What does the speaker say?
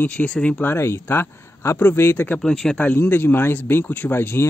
Esse exemplar aí, tá? Aproveita que a plantinha tá linda demais, bem cultivadinha.